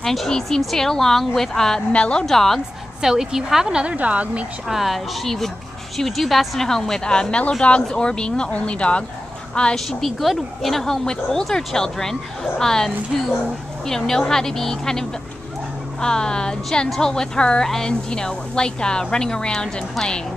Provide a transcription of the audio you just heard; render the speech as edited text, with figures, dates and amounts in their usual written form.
And she seems to get along with mellow dogs. So if you have another dog, she would do best in a home with mellow dogs or being the only dog. She'd be good in a home with older children who, you know how to be kind of gentle with her and, you know, like running around and playing.